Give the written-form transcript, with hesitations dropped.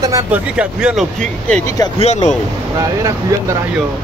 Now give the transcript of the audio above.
Tenan bos, iki gak guyon lho, iki gak guyon lho. Nah, ini ra guyon terah yo.